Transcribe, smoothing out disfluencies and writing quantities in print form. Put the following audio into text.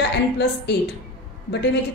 n plus 8 बटे में।